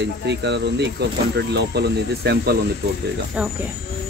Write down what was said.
Three colour ఉంది, ఎక్కువ quantity లోపల ఉంది. ఇది శాంపుల్ ఉంది టోటల్ గా. ఓకే.